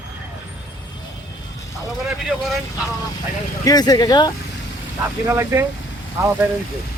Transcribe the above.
ভালো করে ভিডিও করেন। কি হয়েছে কাকা? কিনা লাগছে, খাওয়া বেরোইছে।